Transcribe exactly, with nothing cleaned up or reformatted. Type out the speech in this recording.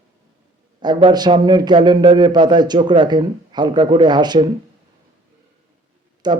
একবার সামনের ক্যালেন্ডারের পাতায় চোখ রাখেন, হালকা করে হাসেন। তারপর।